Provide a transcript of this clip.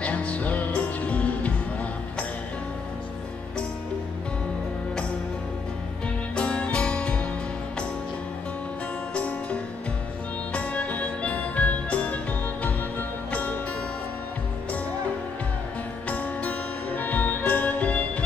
Answer to my prayer.